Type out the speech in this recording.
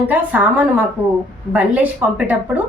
ఇంకా సామాను మాకు బండ్లేసి పంపేటప్పుడు.